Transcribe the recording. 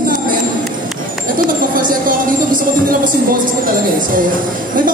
Namin, ito nagpa-falsetto ako dito, gusto ko din nilabas yung boses ko talaga eh. So, may